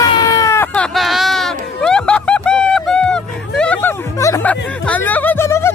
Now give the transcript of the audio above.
I love it, I love it.